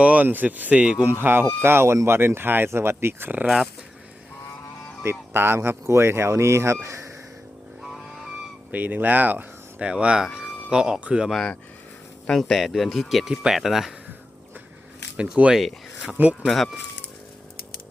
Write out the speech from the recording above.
ต้น 14 กุมภา69 วันวาเลนไทน์สวัสดีครับ ติดตามครับกล้วยแถวนี้ครับ ปีหนึ่งแล้ว แต่ว่าก็ออกเครือมาตั้งแต่เดือนที่ 7 ที่ 8 แล้วนะ เป็นกล้วยหักมุกนะครับ